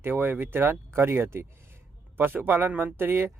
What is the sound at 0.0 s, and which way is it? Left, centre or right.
A man's voice, right.